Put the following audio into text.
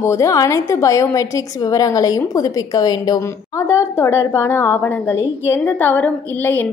போது அனைத்து பயோமெட்ரிக்ஸ் விவரங்களையும் புதுப்பிக்க வேண்டும். ஆதார் தொடர்பான ஆவணங்களில் எந்த தவறும் இல்லை.